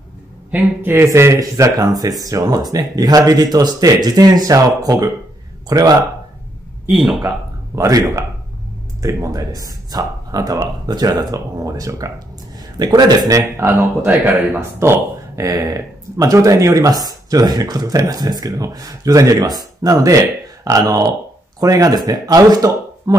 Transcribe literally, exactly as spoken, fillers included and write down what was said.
変形性膝関節症のですね、リハビリとして自転車を漕ぐ。これはいいのか悪いのかという問題です。さあ、あなたはどちらだと思うでしょうか。で、これはですね、あの、答えから言いますと、えー、まあ、状態によります。状態に、答えになってないですけども、状態によります。なので、あの、これがですね、合う人も